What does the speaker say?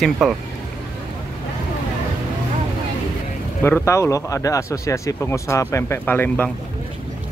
Simple. Baru tahu loh ada Asosiasi Pengusaha Pempek Palembang.